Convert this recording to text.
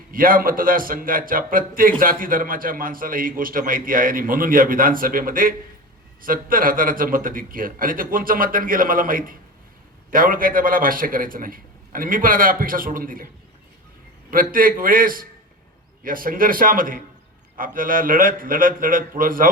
या मतदारसंघाच्या प्रत्येक जाती धर्माच्या माणसाला ही गोष्ट माहिती आहे. आणि म्हणून या विधानसभेमध्ये 70,000चं मताधिक्य आणि ते कोणचं मतदान गेलं मला माहिती. त्यावेळी काय तर मला भाष्य करायचं नाही आणि मी पण आता अपेक्षा सोडून दिल्या. प्रत्येक वेळेस या संघर्षामध्ये आपल्याला लढत लढत लढत पुढे जाऊ.